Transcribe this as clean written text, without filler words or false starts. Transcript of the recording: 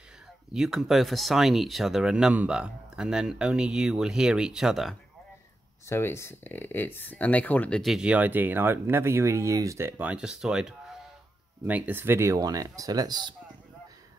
You can both assign each other a number, and then only you will hear each other. So it's and they call it the DigiID, and I've never really used it, but I just thought I'd make this video on it. So let's